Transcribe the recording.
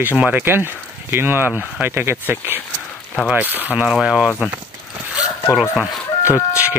Бар экен. Линияларын айта кетсек, Тагаев Анарбай абабыздын короосунан төрт тишке.